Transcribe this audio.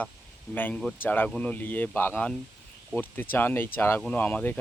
ম্যাঙ্গোর চারাগুলো নিয়ে বাগান করতে চান, এই চারাগুলো আমাদের।